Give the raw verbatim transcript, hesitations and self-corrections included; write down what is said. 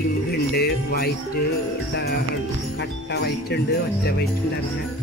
Pink ഉണ്ട്, white, കട്ട white ഉണ്ട്, ഒറ്റ വൈറ്റ് ഉണ്ട്, അങ്ങനെ.